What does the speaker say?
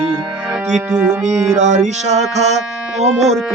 তিতুমীর শাখা অমর।